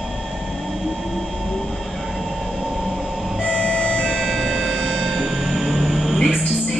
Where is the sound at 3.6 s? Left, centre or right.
Left.